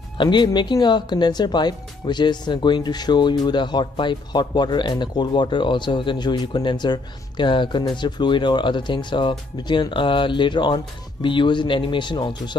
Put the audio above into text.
I'm making a condenser pipe which is going to show you the hot pipe, hot water and the cold water. Also can show you condenser fluid or other things which can later on be used in animation also. So